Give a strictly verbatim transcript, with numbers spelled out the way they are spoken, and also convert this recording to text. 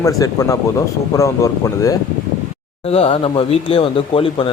Timer set பண்ணால் போதும், சூப்பராக வந்து ஒர்க் பண்ணுது. இதுதான் நம்ம வீட்டிலேயே வந்து கோழி பண்ணை.